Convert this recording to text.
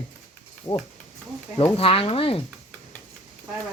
โอ้ หลงทางแล้วมั้ง